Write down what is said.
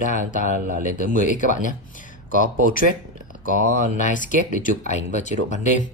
Đa chúng ta là lên tới 10x các bạn nhé. Có portrait, có nightscape để chụp ảnh và chế độ ban đêm.